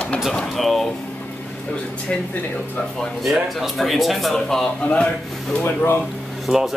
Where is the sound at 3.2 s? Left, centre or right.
Centre.